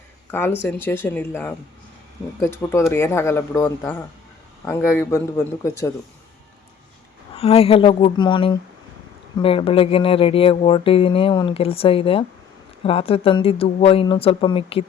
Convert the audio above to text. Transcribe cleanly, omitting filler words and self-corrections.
ಕಾಲು sensation ಇಲ್ಲ, ಕಚ್ಬಿಟ್ಟು ಹೋದ್ರೆ ಏನಾಗಲ್ಲ ಬಿಡು ಅಂತ. ಹಂಗಾಗಿ ಬಂದು ಬಂದು ಕಚ್ಚೋದು. Hi, hello, good morning. ಬೆಳಗ್ಗೆನೇ ರೆಡಿಯಾಗಿ ಹೊರಟಿದ್ದೀನಿ. ಒಂದು ಕೆಲಸ ಇದೆ. ರಾತ್ರಿ ತಂದಿದ್ದು ಹೂವು ಇನ್ನೊಂದು ಸ್ವಲ್ಪ ಮಿಕ್ಕಿತ್ತು.